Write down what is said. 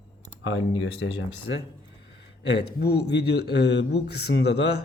Halini göstereceğim size. Evet, bu kısımda da.